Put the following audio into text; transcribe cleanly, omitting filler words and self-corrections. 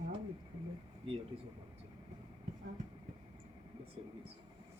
ભાવ નથી ખબર. એ 250 છે. હા. 220.